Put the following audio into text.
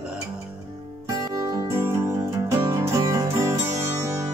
La.